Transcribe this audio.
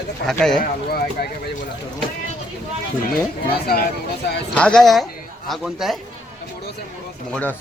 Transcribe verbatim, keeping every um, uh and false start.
हा काय आहे? सुरमई आहे? हा काय आहे? हा कोणता आहे? मोडस.